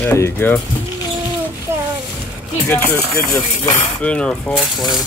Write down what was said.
There you go. Get a spoon or a fork, whatever.